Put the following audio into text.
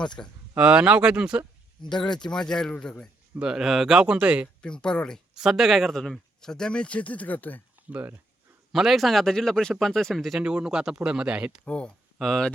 नमस्कार. नाव काय तुमचं? दगडाची माझी आयलो दगडे. बरं, गाव कोणतं आहे? पिंपरवाडे. सध्या काय करता तुम्ही? सध्या मी शेतीच करतोय. बरं, मला एक सांगा, आता जिल्हा परिषद पंचायत समितीच्या निवडणूक आता पुढे मध्ये आहेत. हो.